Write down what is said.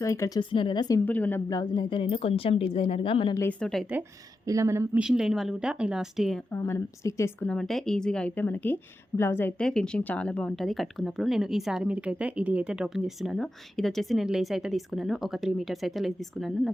So ఇక్కడ చూస్తున్నారు కదా, సింపుల్గా ఉన్న బ్లౌజ్ని అయితే నేను కొంచెం డిజైనర్గా మనం లేస్ తోటి అయితే ఇలా మనం మిషన్ లేని వాళ్ళు కూడా ఇలా మనం స్టిచ్ చేసుకున్నామంటే ఈజీగా అయితే మనకి బ్లౌజ్ అయితే ఫినిషింగ్ చాలా బాగుంటుంది కట్టుకున్నప్పుడు. నేను ఈ శారీ మీదకి అయితే ఇది అయితే డ్రాపింగ్ చేస్తున్నాను. ఇది వచ్చేసి నేను లేస్ అయితే తీసుకున్నాను, ఒక 3 మీటర్స్ అయితే లేస్ తీసుకున్నాను.